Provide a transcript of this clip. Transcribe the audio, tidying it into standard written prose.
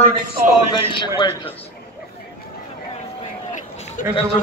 Earning starvation wages. As a